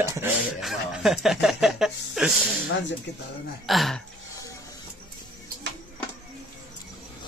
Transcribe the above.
Man jep kita na.